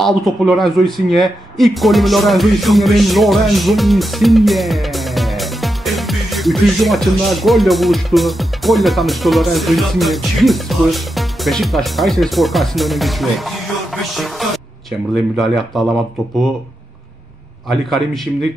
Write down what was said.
Aldı topu Lorenzo Insigne. İlk golü Lorenzo Insigne'nin. Lorenzo Insigne. Üçüncü maçında golle buluştu. Golle tanıştı Lorenzo Insigne. 1-0. Beşiktaş Kayserispor karşısında öne geçiyor. Chamberlain müdahale yaptı, alamadı topu. Ali Karimi şimdi.